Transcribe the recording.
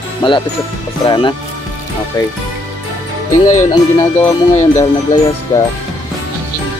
Malapit sa Pastrana. Okay. Eh ngayon, ang ginagawa mo ngayon dahil naglayas ka,